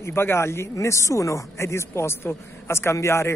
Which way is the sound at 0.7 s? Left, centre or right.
Left.